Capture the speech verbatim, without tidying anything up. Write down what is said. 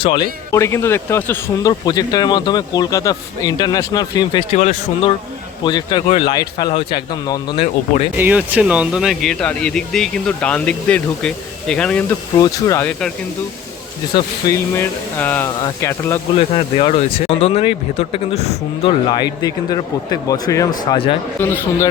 চলে। পরে কিন্তু দেখতে পাচ্ছ সুন্দর প্রজেক্টরের মাধ্যমে কলকাতা ইন্টারন্যাশনাল ফিল্ম ফেস্টিভ্যালের সুন্দর প্রজেক্টর করে লাইট ফেলা হয়েছে একদম নন্দনের ওপরে। এই হচ্ছে নন্দনের গেট, আর এদিক দিয়েই কিন্তু ডান দিক দিয়ে ঢুকে এখানে কিন্তু প্রচুর আগেকার কিন্তু যেসব ফিল্মের ক্যাটালগগুলো এখানে দেওয়া রয়েছে। নন্দনের এই ভেতরটা কিন্তু সুন্দর লাইট দিয়ে কিন্তু এটা প্রত্যেক বছর এরকম সাজায়, কিন্তু সুন্দর।